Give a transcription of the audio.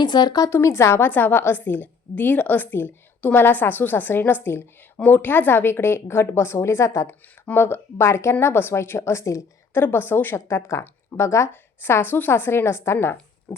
जर का तुम्ही जावा जावा असतील, दीर असतील, तुम्हाला सासू सासरे नसतील, मोठ्या जावेकडे घट बसवले जातात, मग बारक्यांना बसवायचे असतील तर बसवू शकतात का? बघा, सासू सासरे नसताना.